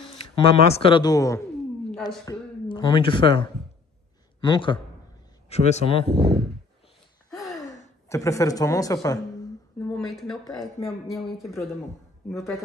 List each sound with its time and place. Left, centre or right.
0.0 s speech: left
6.0 s speech: right
7.3 s gasp: centre
7.6 s a sound: left
8.1 s a woman's voice: centre
9.8 s speech: centre